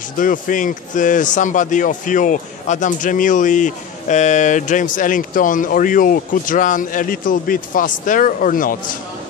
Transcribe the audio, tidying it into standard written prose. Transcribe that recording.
Do you think somebody of you, Adam Gemili, James Ellington, or you could run a little bit faster or not?